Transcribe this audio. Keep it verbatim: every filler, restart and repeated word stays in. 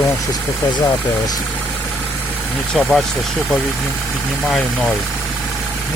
Вам щось показати ось. Нічого, бачите, щупа піднімаю, ноль.